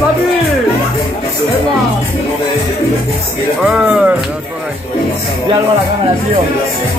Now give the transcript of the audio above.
Di algo a la cámara, tío.